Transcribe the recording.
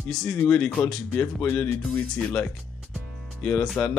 You see the way the country be, everybody just dey do wetin e like. You understand?